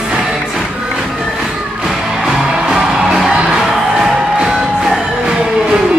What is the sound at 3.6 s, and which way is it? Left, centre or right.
Music, centre.